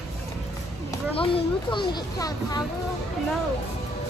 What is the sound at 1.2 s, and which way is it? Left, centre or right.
Speech, centre.